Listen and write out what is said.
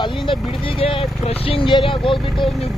ಅಲ್ಲಿಂದ ಬಿಡದಿಗೆ ಕ್ರಷಿಂಗ್ ಏರಿಯಾಗೆ ಹೋಗ್ಬಿಟ್ಟು ನೀವು.